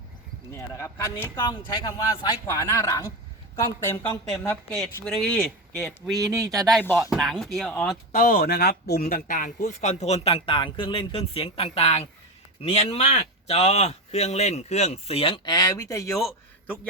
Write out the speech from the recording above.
เนี่ยนะครับคันนี้กล้องใช้คำว่าซ้ายขวาหน้าหลัง กล้องเต็มกล้องเต็มครับเกรด V เกรด V นี่จะได้เบาะหนังเกียร์ออโต้นะครับ ปุ่มต่างๆ cruise control ต่างๆ เครื่องเล่นเครื่องเสียงต่างๆ เนียนมากจอเครื่องเล่นเครื่องเสียงแอร์วิทยุทุก